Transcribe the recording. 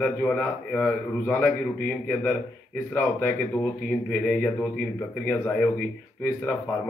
जो है ना रोज़ाना की रूटीन के अंदर इस तरह होता है कि 2-3 भेड़ें या 2-3 बकरियां ज़ाया हो गई, तो इस तरह फार्मर।